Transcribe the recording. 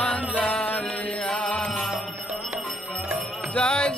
Jai.